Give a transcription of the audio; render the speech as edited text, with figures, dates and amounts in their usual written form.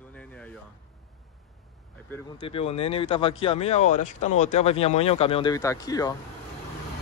O Nene aí, ó. Aí perguntei pelo Nene, ele tava aqui há meia hora. Acho que tá no hotel, vai vir amanhã, o caminhão dele tá aqui, ó.